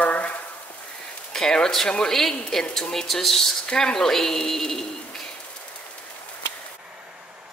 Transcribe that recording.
Carrot scrambled egg and tomato scrambled egg.